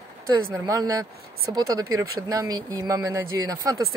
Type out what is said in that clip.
To jest normalne. Sobota dopiero przed nami i mamy nadzieję na fantastyczny.